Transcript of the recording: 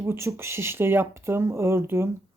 Buçuk şişle yaptım, ördüm.